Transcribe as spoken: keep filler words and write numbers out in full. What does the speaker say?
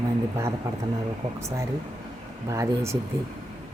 మంది బాధపడుతున్నారు. ఒక్కొక్కసారి బాధ వేసిద్ది.